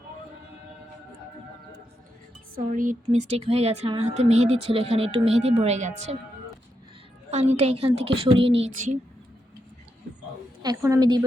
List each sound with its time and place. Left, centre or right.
2.6 s speech: right
7.3 s speech: right
10.6 s a woman's voice: centre